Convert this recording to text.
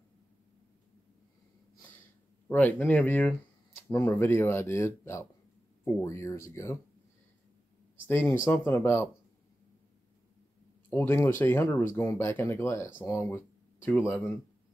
Right, many of you remember a video I did about 4 years ago stating something about Old English 800 was going back into glass along with 211.